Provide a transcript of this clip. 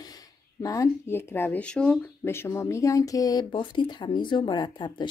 من یک روش رو به شما می‌گم که بافتی تمیز و مرتب داشته.